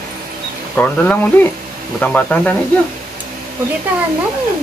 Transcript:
Kaon ta lang uli. Batang-batang tana dya. Uli ta anay.